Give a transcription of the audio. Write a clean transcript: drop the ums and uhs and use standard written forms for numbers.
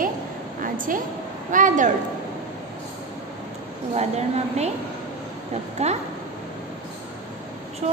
આ છે વાદળ. વાદળમાં આપણે ટપકા.